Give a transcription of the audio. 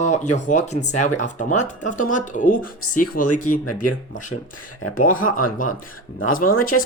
Його кінцевий автомат у всіх великий набір машин. Епоха Ан-1 названа на честь.